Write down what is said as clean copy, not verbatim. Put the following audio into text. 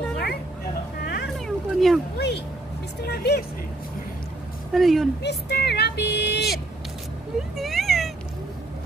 Ha? Ano yung kunya? Uy, Mr. Rabbit! Ano yun? Mr. Rabbit! Hindi.